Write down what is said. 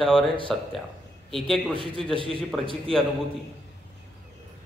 आहे? सत्यावर. एक एक ऋषीची जशी जशी प्रचिती, अनुभूती.